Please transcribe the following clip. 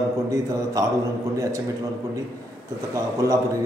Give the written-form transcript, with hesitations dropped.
అనుకోండి, తర్వాత తాడూరు అనుకోండి, అచ్చంపేటలో అనుకోండి, తర్వాత కొల్లాపూర్.